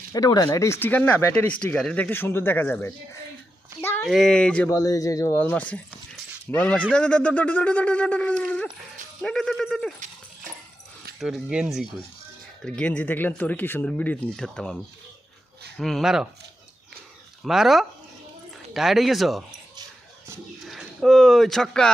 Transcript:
এটা উঠায় না, এটা স্টিকার না, ব্যাটের স্টিকার। এটা দেখতে সুন্দর দেখা যায় ব্যাট। এই যে বল, এই যে বল মারছে, বল মারছে। দে, দে, দে, দে, দে, দে, দে, দে, দে, দে, দে, দে, দে, দে, দে। তোর গেঞ্জি কই? তোর গেঞ্জি দেখলেন তোর কি সুন্দর ভিডিও নিতে পারতাম আমি। মারো মারো, টায়ার্ড হয়ে গেছো? ওই ছক্কা।